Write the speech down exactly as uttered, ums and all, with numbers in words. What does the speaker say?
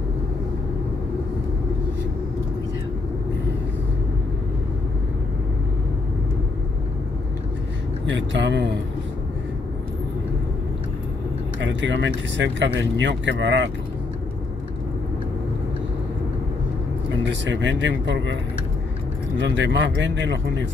Ya estamos prácticamente cerca del ñoque barato, donde se venden por, donde más venden los uniformes.